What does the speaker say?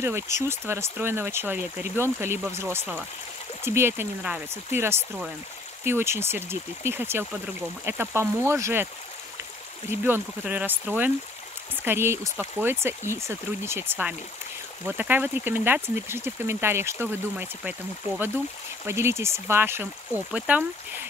Чувства расстроенного человека, ребенка либо взрослого. Тебе это не нравится, ты расстроен, ты очень сердитый, ты хотел по-другому. Это поможет ребенку, который расстроен, скорее успокоиться и сотрудничать с вами. Вот такая вот рекомендация. Напишите в комментариях, что вы думаете по этому поводу. Поделитесь вашим опытом.